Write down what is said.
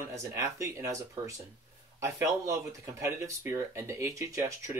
As an athlete and as a person. I fell in love with the competitive spirit and the HHS tradition.